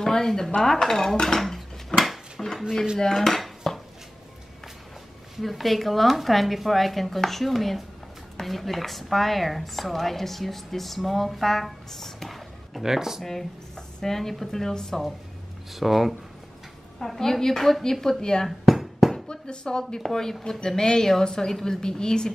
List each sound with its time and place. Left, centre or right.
0.0 s a woman's voice: centre
1.4 s a sound: centre
3.0 s dishes: centre
5.4 s a woman's voice: centre
12.8 s speech: centre
13.2 s a woman's voice: centre
15.7 s a woman's voice: centre
17.0 s a woman's voice: centre
18.2 s speech: centre
18.7 s a sound: centre
19.1 s a sound: left
20.0 s a woman's voice: centre